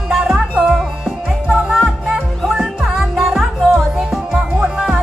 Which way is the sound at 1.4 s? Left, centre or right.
Centre.